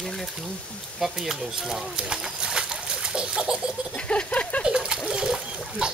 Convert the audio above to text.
Niet meer doen. Papa je loslaten.